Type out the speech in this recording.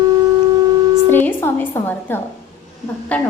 Shri Swami Samarth. भक्तांनो.